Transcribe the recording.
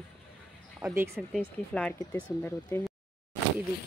और देख सकते हैं इसके फ्लावर कितने सुंदर होते हैं। ये देखिए।